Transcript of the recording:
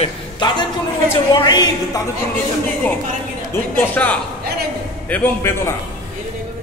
তাদের জন্য রয়েছে ওয়াঈদ, তাদের জন্য রয়েছে দুঃখ, দুর্দশা এবং বেদনা।